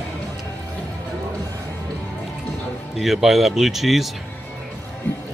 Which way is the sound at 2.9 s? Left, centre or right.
Centre.